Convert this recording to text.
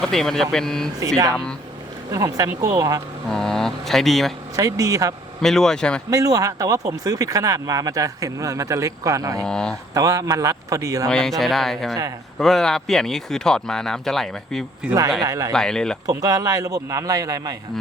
ปกติมันจะเป็นสีด เป็นของแซมโก้ครับ ำอ๋อ ใช้ดีไหม ใช้ดีครับ ไม่รั่วใช่ไหม ไม่รั่วฮะ แต่ว่าผมซื้อผิดขนาดมา มันจะเห็นเหมือนมันจะเล็กกว่าหน่อย อ๋อ แต่ว่ามันรัดพอดีแล้ว มันยังใช้ได้ใช่ไหม ใช่ฮะ แล้วเวลาเปลี่ยนอย่างนี้คือถอดมาน้ำจะไหลไหมพี่สงสัย ไหลไหล ไหลเลยเหรอ ผมก็ไล่ระบบน้ำไล่อะไรใหม่ฮะ